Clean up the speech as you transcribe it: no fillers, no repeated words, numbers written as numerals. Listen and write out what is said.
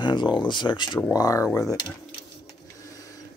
Has all this extra wire with it.